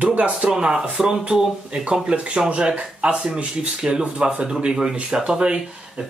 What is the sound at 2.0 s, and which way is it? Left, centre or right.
Speech, right.